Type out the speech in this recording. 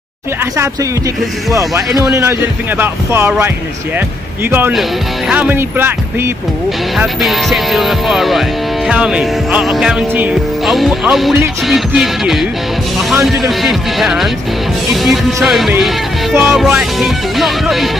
That's absolutely ridiculous as well, right? Anyone who knows anything about far rightness, yeah? You go and look, how many black people have been accepted on the far right? Tell me. I guarantee you, I will literally give you £150 if you can show me far right people, not these.